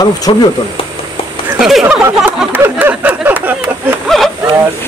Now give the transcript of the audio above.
ছবিও তোলে। আর।